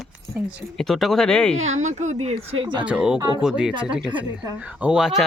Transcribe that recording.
এই তোরটা কোথায় রে? আমাকেও দিয়েছে। আচ্ছা, ওকেও দিয়েছে, ঠিক আছে। ও আচ্ছা।